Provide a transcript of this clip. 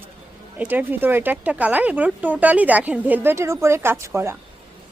এটার ভিতর এটা একটা কালার। এগুলো টোটালি দেখেন ভেলভেটের উপরে কাজ করা।